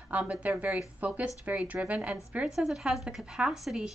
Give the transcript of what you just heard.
But they're very focused, very driven, and Spirit says it has the capacity.